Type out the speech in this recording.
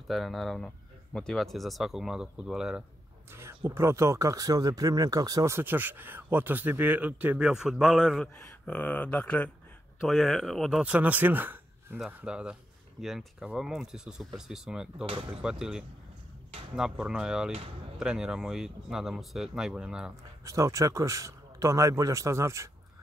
Teren, naravno, motivacija za svakog mladog fudbalera. Upravo to, kako si ovde primljen, kako se osjećaš, otac ti je bio fudbaler, dakle, to je od oca na sina. Da, genetika. Momci su super, svi su me dobro prihvatili. Naporno je, ali treniramo i nadamo se najbolje, naravno. Šta očekuješ? To najbolje šta znači?